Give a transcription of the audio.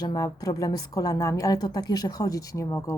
Że ma problemy z kolanami, ale to takie, że chodzić nie mogą.